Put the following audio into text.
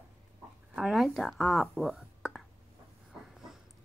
I like the artwork.